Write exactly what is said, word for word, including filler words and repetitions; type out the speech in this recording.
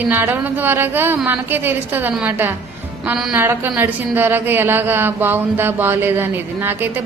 నడవడం ద్వారాగా మనకే తెలుస్తుంది అనమాట, మనం నడక నడిచిన ద్వారాగా ఎలాగా బాగుందా బాగలేదా అనేది. నాకైతే.